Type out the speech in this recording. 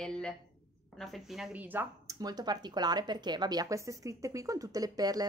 Una felpina grigia molto particolare perché, vabbè, ha queste scritte qui con tutte le perle.